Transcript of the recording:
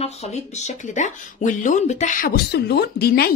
الخليط بالشكل ده، واللون بتاعها بصوا اللون دي ني.